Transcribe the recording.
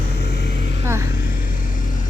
ค่ะ